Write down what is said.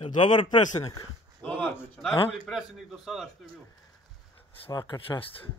Je dobar predsednik? Dobar, najbolji predsednik do sada što je bilo. Svaka čast.